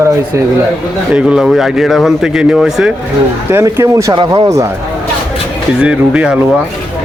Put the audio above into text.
করা হয়েছে এগুলা। এগুলা ওই আইডিয়াটা ওখান থেকে নেওয়া হয়েছে। তাহলে কেমন সারা পাওয়া যায় এই যে রুটি হালুয়া?